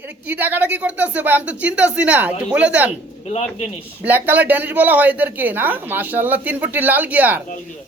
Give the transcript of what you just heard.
এটা কি টাকাটা কি করতেছে ভাই, আমি তো চিনতেছি না, একটু বলে দেন। Black Danish. Black colour Danish বলা হয় এদেরকে না? মাশাআল্লাহ, তিন পট্টি লাল গিয়ার। লাল গিয়ার।